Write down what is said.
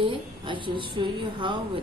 I shall show you how.